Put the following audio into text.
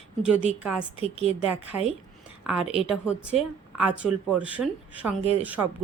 যদি কাছ থেকে দেখাই। আর এটা হচ্ছে আঁচল পোর্শন, সঙ্গে সবগুলো।